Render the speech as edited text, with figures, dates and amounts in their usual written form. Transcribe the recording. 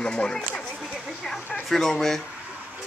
In the morning. If you know me.